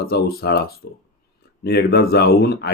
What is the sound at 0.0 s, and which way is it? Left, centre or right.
Speech, left.